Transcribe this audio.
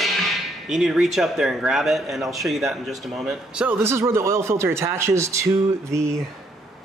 You need to reach up there and grab it, and I'll show you that in just a moment. So this is where the oil filter attaches to the